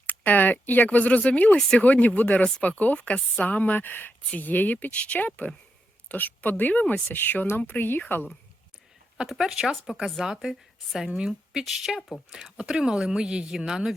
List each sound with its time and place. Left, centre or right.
0.1 s speech: left
1.5 s speech: centre
1.8 s a woman's voice: left
9.3 s a woman's voice: centre